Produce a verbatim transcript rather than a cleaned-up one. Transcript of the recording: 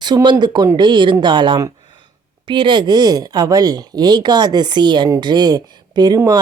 சுமந்து கொண்டு இருந்தாளாம். பிறகு அவள் ஏகாதசி அன்று பெருமாள்.